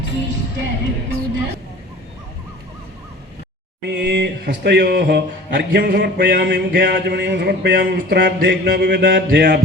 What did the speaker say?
హస్తయోః అర్ఘ్యం సమర్పయామి, ముఖే ఆచమనీయం సమర్పయామి, వస్త్రార్థే యజ్ఞోపవీతార్థే.